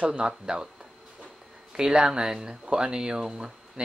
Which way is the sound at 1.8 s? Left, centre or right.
Centre.